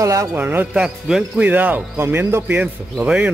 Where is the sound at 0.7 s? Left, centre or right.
Centre.